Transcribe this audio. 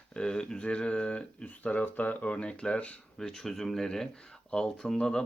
Üzeri üst tarafta örnekler ve çözümleri, altında da.